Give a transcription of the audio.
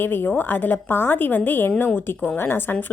தேவையோ அதில் பாதி வந்து எண்ணெய் ஊற்றிக்கோங்க. நான் சன்ஃப்ளவர்.